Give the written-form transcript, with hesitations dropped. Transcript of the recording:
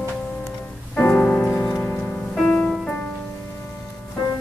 (no speech)